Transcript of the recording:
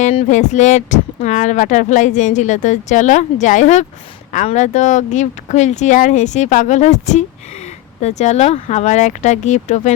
ভেসলেট আর butterfly chain ছিল। তো চলো যাই হোক, আমরা তো গিফট খুলছি আর হেসেই পাগল হচ্ছি। তো চলো আবার একটা গিফট ওপেন।